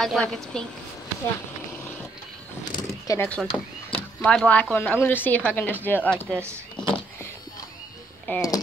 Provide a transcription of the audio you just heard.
Like it's pink. Yeah. Okay, next one. My black one. I'm going to see if I can just do it like this. And.